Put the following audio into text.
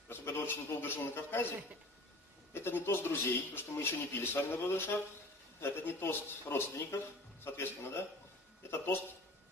Поскольку я очень долго жил на Кавказе, это не тост друзей, потому что мы еще не пили с вами на брудершафт, это не тост родственников, соответственно, да, это тост.